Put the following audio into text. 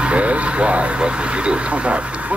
Yes, why? What would you do? How's that?